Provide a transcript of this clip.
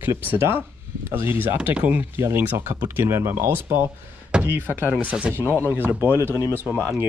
Klipse da. Also hier diese Abdeckung, die allerdings auch kaputt gehen werden beim Ausbau. Die Verkleidung ist tatsächlich in Ordnung. Hier ist eine Beule drin, die müssen wir mal angehen.